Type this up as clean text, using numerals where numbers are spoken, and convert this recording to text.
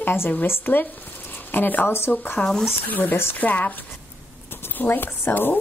as a wristlet, and it also comes with a strap like so.